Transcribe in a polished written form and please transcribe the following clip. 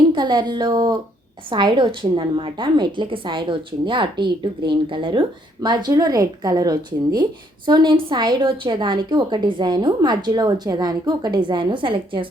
Green కలర్లో side వచ్చిందనమాట. మెట్లకి side వచ్చింది, అటు ఇటు గ్రీన్ కలరు, మధ్యలో రెడ్ కలర్ వచ్చింది. సో నేను సైడ్ వచ్చేదానికి ఒక డిజైను, మధ్యలో వచ్చేదానికి ఒక డిజైను సెలెక్ట్.